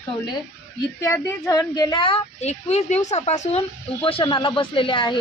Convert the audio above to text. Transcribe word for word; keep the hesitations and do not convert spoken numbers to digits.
खवले इत्यादी जण गेल्या एकवीस दिवसापासून उपोषणाला बसलेले आहे.